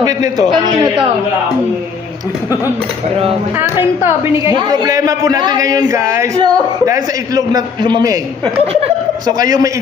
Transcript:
Bit nito. Kanino to? Akin to, binigay Yung problema po natin ngayon, guys, dahil sa itlog na lumamig. So kayo may